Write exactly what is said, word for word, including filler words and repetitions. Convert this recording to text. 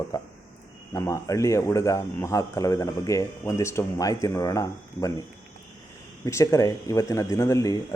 ನಮ್ಮ ಹಳ್ಳಿಯ ಹುಡುಗ ಮಹಾ ಕಲಾವಿದನ ಬಗ್ಗೆ ಒಂದಿಷ್ಟು ಮಾಹಿತಿ ನೋಡೋಣ ಬನ್ನಿ ವೀಕ್ಷಕರೇ. ಇವತ್ತಿನ ದಿನದಲ್ಲಿ.